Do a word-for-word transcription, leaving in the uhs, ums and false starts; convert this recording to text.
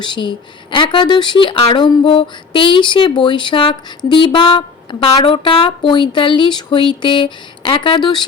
একাদশী আরম্ভ তেইশে বৈশাখ দিবা বারোটা পঁয়তাল্লিশ হইতে একাদশী।